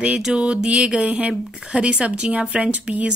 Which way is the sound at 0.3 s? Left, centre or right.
Right.